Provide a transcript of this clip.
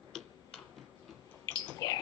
Yeah.